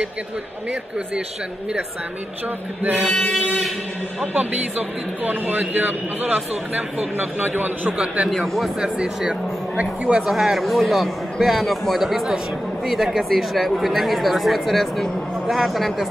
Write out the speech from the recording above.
Egyébként, hogy a mérkőzésen mire számítsak, de abban bízok titkon, hogy az olaszok nem fognak nagyon sokat tenni a gólszerzésért. Nekik jó ez a 3-0, beállnak majd a biztos védekezésre, úgyhogy nehéz lesz gólt szereznünk, de hát ha nem tesznek.